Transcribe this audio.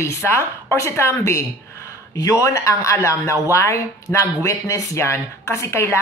Lisa or si Tambi? Yon ang alam na why nag-witness yan kasi kailangan.